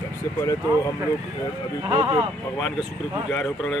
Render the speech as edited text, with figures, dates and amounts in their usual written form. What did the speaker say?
सबसे पहले तो हम लोग अभी बहुत भगवान के शुक्रगुजार होकर।